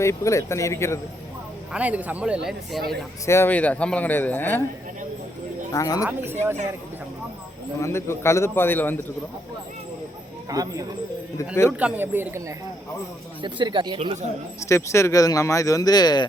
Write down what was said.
வைப்புகள் எத்தனை இருக்கிறது? ஆனால் இதுக்கு சம்பளம் இல்லை, இது சேவை தான். சேவை தான், சம்பளம் கிடையாது. நாங்கள் வந்து சாமிக்கு சேவை செய்யறதுக்கு எப்படி சம்பளம்? வந்து கழுது பாதையில் வந்துட்டு இருக்கிறோம். இது பேர் ரூட் காமி எப்படி இருக்குன்னு ஸ்டெப்ஸ் இருக்கா? ஸ்டெப்ஸே இருக்காதுங்களாம்மா. இது வந்து.